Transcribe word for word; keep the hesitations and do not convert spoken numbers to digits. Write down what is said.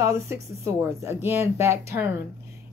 Saw the Six of Swords. Again, back turn.